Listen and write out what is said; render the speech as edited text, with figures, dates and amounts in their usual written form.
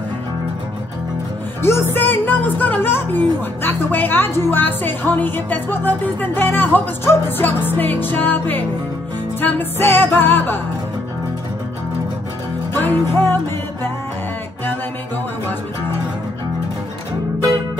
You say no one's gonna love you like the way I do. I say, honey, if that's what love is, then I hope it's true. 'Cause you're a snake shy, baby. It's time to say bye-bye. Well, you held me back. Now let me go and watch me fly.